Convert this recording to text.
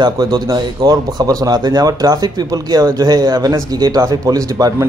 आपको दो तीन एक और खबर सुनाते हैं, जहाँ पर ट्रैफिक पीपल की जो है अवेयरनेस की गई traffic police department.